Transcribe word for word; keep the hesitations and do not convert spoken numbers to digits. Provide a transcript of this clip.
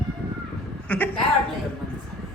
काय वाटतंय?